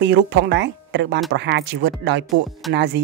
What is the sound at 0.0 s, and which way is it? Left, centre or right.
Speech, right.